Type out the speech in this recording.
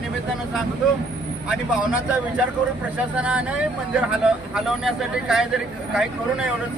निमित्तानं सांगतो आणि भावनांचा विचार करून प्रशासनाने मंदिर हलवण्यासाठी काय जरी काही करू नये एवढंच.